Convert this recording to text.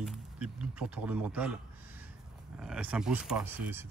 Des plantes ornementales, elles ne s'imposent pas. C'est